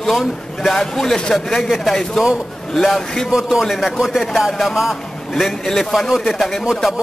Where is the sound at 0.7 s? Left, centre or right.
Centre.